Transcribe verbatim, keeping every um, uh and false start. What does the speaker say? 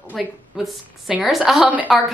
like with singers, um, are